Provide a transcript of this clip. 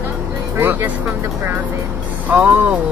We're just from the province. Oh.